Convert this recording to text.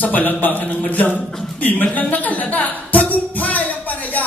Sa palakpakan ng madlang, di man lang nakalata. Tagumpay ang panaya.